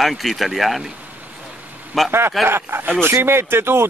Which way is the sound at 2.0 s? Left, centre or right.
Right.